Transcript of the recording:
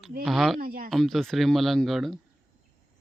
हा आमचा श्री मलंगगड.